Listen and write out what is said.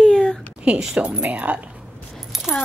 He's so mad.